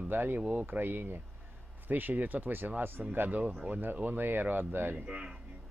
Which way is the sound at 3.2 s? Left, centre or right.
Right.